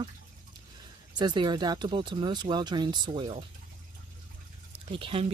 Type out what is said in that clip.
It says they are adaptable to most well-drained soil. They can